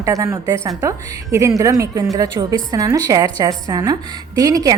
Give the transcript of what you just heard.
ఉంటుందన్న ఉద్దేశంతో ఇది ఇందులో మీకు ఇందులో చూపిస్తున్నాను, షేర్ చేస్తున్నాను. దీనికి.